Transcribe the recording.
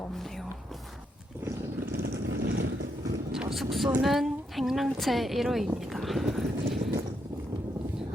없네요. 저 숙소는 행랑채 1호입니다.